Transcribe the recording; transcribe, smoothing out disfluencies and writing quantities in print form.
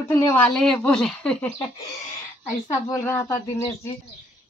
उठने वाले हैं बोले, ऐसा बोल रहा था दिनेश जी।